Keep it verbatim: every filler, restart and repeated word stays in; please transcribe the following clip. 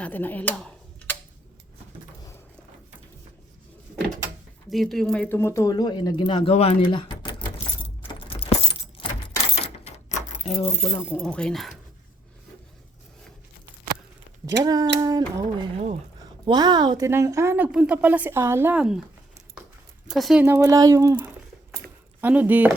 Natin ang ilaw. Dito yung may tumutulo eh, na ginagawa nila. Ewan ko lang kung okay na. Jaran! Oh, well. Wow! Tinang, ah, nagpunta pala si Alan. Kasi nawala yung ano dito.